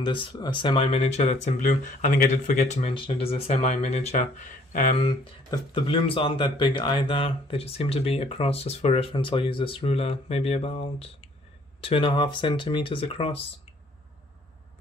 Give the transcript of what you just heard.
This semi-miniature that's in bloom. I think I did forget to mention it is a semi-miniature. The blooms aren't that big either. They just seem to be across, just for reference, I'll use this ruler, maybe about 2.5 centimeters across.